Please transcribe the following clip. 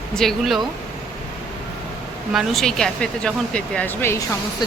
যেগুলো মানুষ এই ক্যাফেতে যখন খেতে আসবে এই সমস্ত।